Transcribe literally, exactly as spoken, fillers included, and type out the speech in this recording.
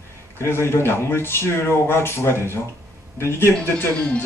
그래서 이런 약물 치료가 주가 되죠. 근데 이게 문제점이 이제.